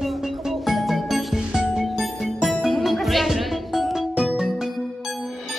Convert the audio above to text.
Кого упадет башня? Мы наказали.